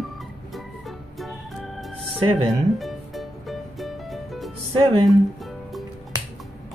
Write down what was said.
7 7.